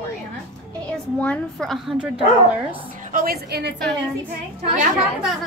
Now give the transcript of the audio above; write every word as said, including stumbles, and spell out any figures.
Anna? It is one for a hundred dollars. Oh, is and it's on And- Easy Pay? Talk, Yeah. Talk about how